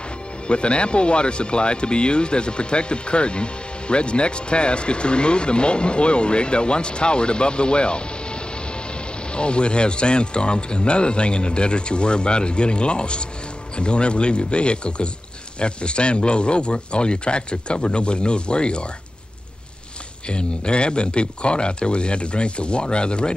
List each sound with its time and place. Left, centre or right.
0.5 s speech: left
20.2 s speech: left